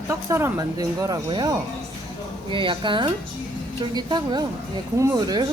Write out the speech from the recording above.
떡처럼 만든 거라고요. 이게 약간 쫄깃하고요. 이게 국물을.